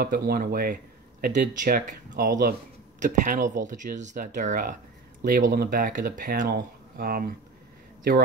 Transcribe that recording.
Up at one away. I did check all the panel voltages that are labeled on the back of the panel. They were